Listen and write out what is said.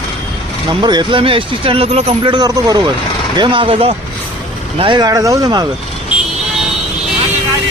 Number घेतला मी. ST स्टँडला तुला complete करतो बरोबर. घे मागं जा. नाही गाड्या जाऊ दे मागं.